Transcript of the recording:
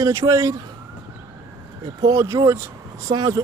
In a trade, if Paul George signs with